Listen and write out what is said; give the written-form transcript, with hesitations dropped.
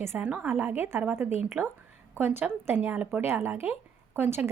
చేశాను. అలాగే తర్వాత దీంట్లో కొంచెం ధనియాల పొడి, అలాగే కొంచెం.